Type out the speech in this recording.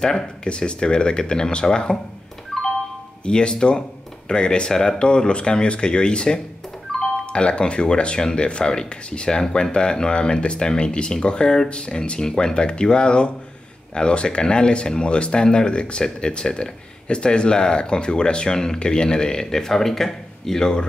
Start, que es este verde que tenemos abajo, y esto regresará todos los cambios que yo hice a la configuración de fábrica. Si se dan cuenta, nuevamente está en 25 Hz, en 50 activado, a 12 canales, en modo estándar, etcétera. Esta es la configuración que viene de fábrica y lo